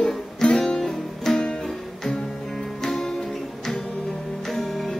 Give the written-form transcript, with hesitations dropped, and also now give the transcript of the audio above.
(no speech)